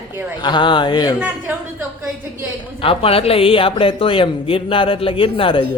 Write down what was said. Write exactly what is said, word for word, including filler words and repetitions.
કહેવાય. હા, એમ. ગિરનાર જેવડું તો કઈ જગ્યાએ ગુજરાત હા, પણ એટલે એ આપણે તો એમ ગિરનાર એટલે ગિરનાર જ.